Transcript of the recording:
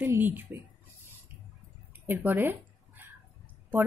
লিখবে। এরপরে।